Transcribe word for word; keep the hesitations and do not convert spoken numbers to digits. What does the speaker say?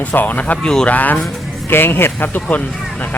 สองนะครับ อยู่ร้านแกงเห็ดครับทุกคนนะครับ